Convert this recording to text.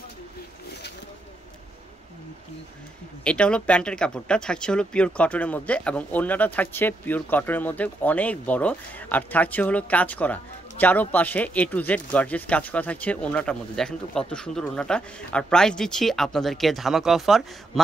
এটা হলো প্যান্টের কাপড়টা, থাকছে হলো পিওর কটনের মধ্যে এবং ওড়নাটা থাকছে পিওর কটনের মধ্যে, অনেক বড়। আর থাকছে হলো কাজ করা, চারোপাশে A to Z gorgeous কাজ করা থাকছে ওড়নাটার মধ্যে। দেখেন তো কত সুন্দর ওড়নাটা। আর প্রাইস দিচ্ছি আপনাদেরকে ধামাকা অফার।